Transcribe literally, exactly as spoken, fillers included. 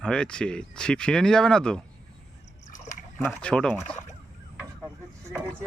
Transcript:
হয়েছে, ছিপ ছিঁড়ে নিয়ে যাবে না তো? না, ছোট মাছ। ছিঁড়ে গেছে।